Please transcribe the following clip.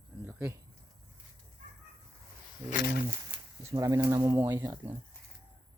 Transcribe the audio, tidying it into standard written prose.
Ang laki. Ayun. Mas marami nang namumunga sa ating ano.